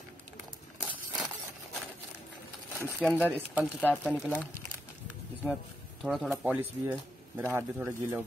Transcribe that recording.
इसके अंदर sponge type का निकला, जिसमें थोड़ा थोड़ा पॉलिश भी है। मेरा हाथ भी थोड़ा गीला हो।